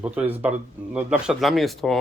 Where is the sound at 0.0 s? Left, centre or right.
Centre.